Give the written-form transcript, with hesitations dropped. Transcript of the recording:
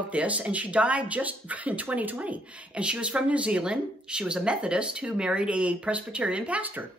This, and she died just in 2020. And she was from New Zealand. She was a Methodist who married a Presbyterian pastor.